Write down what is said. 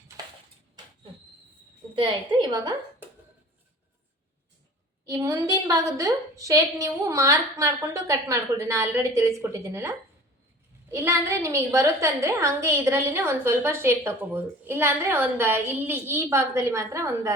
ಇದಾಯಿತು. ಇವಾಗ ಈ ಮುಂದಿನ ಭಾಗದ್ದು ಶೇಪ್ ನೀವು ಮಾರ್ಕ್ ಮಾಡಿಕೊಂಡು ಕಟ್ ಮಾಡ್ಕೊಳ್ರಿ. ನಾನು ಆಲ್ರೆಡಿ ತಿಳಿಸ್ಕೊಟ್ಟಿದ್ದೀನಲ್ಲ. ಇಲ್ಲ ಅಂದರೆ ನಿಮಗೆ ಬರುತ್ತಂದರೆ ಹಾಗೆ ಇದರಲ್ಲಿನೇ ಒಂದು ಸ್ವಲ್ಪ ಶೇಪ್ ತಗೋಬೋದು. ಇಲ್ಲ ಅಂದರೆ ಒಂದು ಇಲ್ಲಿ ಈ ಭಾಗದಲ್ಲಿ ಮಾತ್ರ ಒಂದು.